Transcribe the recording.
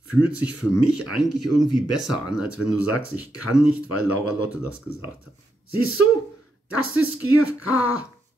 Fühlt sich für mich eigentlich irgendwie besser an, als wenn du sagst, ich kann nicht, weil Laura Lotte das gesagt hat. Siehst du? Das ist GFK.